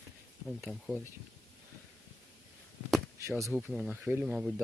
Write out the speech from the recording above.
Вон там ходить. Щас гупнув на хвилю, мабуть.